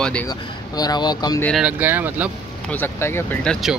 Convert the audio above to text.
देगा। अगर हवा कम देने लग गया मतलब हो सकता है कि फ़िल्टर चोक।